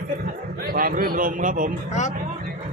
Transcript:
ความรื่นรมครับผม ครับ